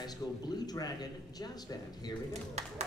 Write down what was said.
High School Blue Dragon Jazz Band. Here we go.